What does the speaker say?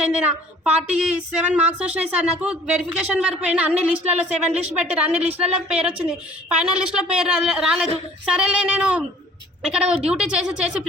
చెందిన 47 మార్క్స్ వచ్చినాయి సార్ నాకు. వెరిఫికేషన్ వరకు పోయినా అన్ని లిస్టులలో 7 లిస్ట్ పెట్టారు, అన్ని లిస్టులలో పేరు వచ్చింది. ఫైనల్ లిస్ట్లో పేరు రాలేదు. సరేలే, నేను ఇక్కడ డ్యూటీ చేసి చేసి.